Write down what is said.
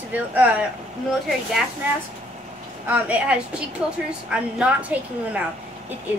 Military gas mask. It has cheek filters. I'm not taking them out. It is